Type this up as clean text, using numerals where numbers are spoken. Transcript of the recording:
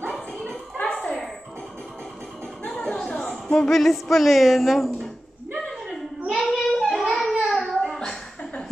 Let's even faster. No. Mabilis pala yan, ah. No.